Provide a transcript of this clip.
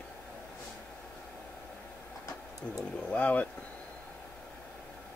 I'm going to allow it.